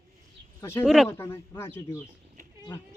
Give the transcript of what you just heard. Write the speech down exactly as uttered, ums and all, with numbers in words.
कशा उरक. वाटा नाही राहायचे दिवस. राहा.